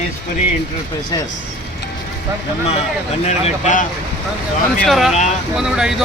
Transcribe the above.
Eshwari enterprises, ನಮ್ಮ ಬನ್ನೇರುಘಟ್ಟ ನಮಸ್ಕಾರ. ಸ್ವಾಮಿಯವರ. ಒಂದು ಐದು.